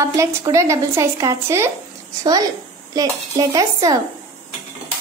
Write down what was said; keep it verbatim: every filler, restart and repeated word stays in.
Paplets కూడా double size cards. So let us serve.